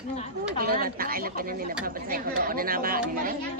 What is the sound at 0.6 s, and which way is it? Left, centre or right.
A woman's voice, right.